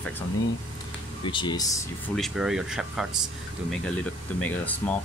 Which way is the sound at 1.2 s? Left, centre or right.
Centre.